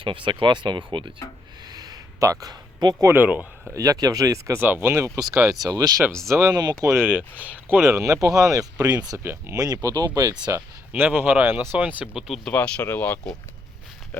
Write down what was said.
Все класно виходить. Так, по кольору, як я вже і сказав, вони випускаються лише в зеленому кольорі. Колір непоганий, в принципі, мені подобається. Не вигорає на сонці, бо тут два шари лаку.